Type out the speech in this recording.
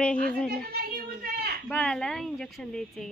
हे झालं. बाळाला इंजेक्शन द्यायचे.